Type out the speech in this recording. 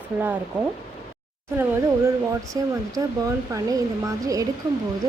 ஃபுல்லாக இருக்கும். ஸோ நம்ம வந்து ஒரு ஒரு வாட்ஸையும் வந்துட்டு பேர்ன் பண்ணி இந்த மாதிரி எடுக்கும்போது.